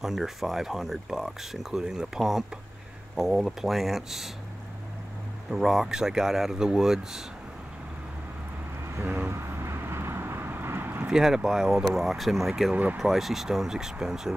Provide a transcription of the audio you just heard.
Under 500 bucks, including the pump, all the plants, the rocks I got out of the woods. You know, if you had to buy all the rocks, it might get a little pricey. Stone's expensive.